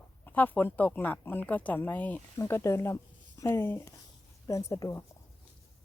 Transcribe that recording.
ถ้าฝนตกหนักมันก็จะไม่ มันก็เดินแล้วไม่เดินสะดวก